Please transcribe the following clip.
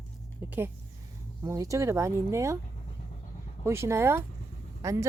이렇게 뭐 이쪽에도 많이 있네요. 보이시나요? 완전.